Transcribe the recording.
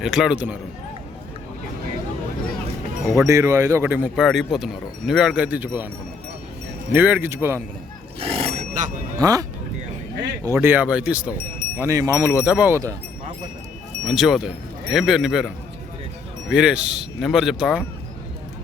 ఎట్లా అడుగుతున్నారు? 1.25, 1.30 అడిగిపోతున్నారు. నువ్వే ఆడికైతే ఇచ్చిపోదాం అనుకున్నావు. నువ్వే ఆడికి ఇచ్చిపోదాం అనుకున్నావు? ఆ? 1.50 అయితే ఇస్తావు. కానీ మామూలు పోతాయి, బాగోతాయి, మంచిగా పోతాయి. ఏం పేరు నీ పేరు? వీరేష్. నెంబర్ చెప్తావా?